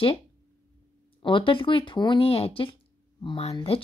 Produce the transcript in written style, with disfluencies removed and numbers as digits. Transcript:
Удалгүй түүний ажил мандаж.